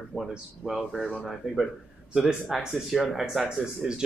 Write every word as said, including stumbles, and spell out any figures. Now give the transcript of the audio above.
one as well, very well known, I think. But so this axis here on the x-axis is just